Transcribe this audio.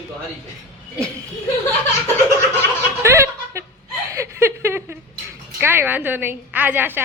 તો હારી છે. કાંઈ વાંધો નહીં, આજ આશા.